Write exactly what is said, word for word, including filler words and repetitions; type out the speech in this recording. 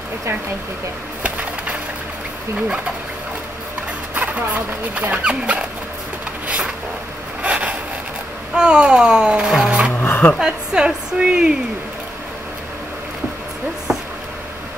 It's our thank you gift to you for all that you've done. Oh, that's so sweet. What's this?